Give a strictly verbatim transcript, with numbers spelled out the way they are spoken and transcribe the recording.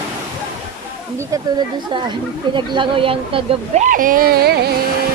Hindi katulad doon sa pinaglangoyan kagabi.